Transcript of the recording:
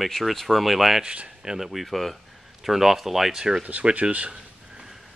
Make sure it's firmly latched and that we've turned off the lights here at the switches.